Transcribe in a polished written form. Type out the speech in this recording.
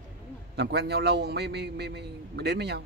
Làm quen nhau lâu mới đến với nhau.